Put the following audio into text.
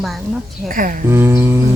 บากเนาะแฉะ ค่ะ อื